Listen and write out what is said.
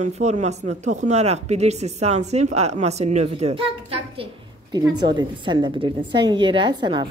Formasını toxunaraq bilirsiniz, hansı informasiya növüdür? Taktil. Birinci o dedi, sən də bilirdin. Sən yerə, sən arxaya.